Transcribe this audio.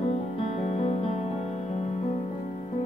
(no speech)